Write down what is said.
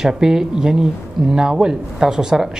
چپې یعنی ناول تاسو سره.